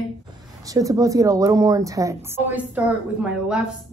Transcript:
Shit's about to get a little more intense. I always start with my left.